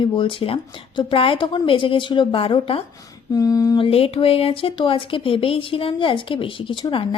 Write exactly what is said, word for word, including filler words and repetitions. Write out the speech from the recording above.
বলছিলাম। তো প্রায় তখন বেজে গেছিলো বারোটা, লেট হয়ে গেছে। তো আজকে ভেবেইছিলাম যে আজকে বেশি কিছু রান্না।